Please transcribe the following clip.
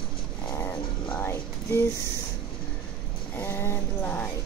And like this and like.